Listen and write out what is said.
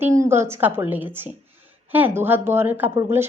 3 গজ কাপড় লেগেছে। হ্যাঁ, দুহাত বহরের কাপড়গুলো।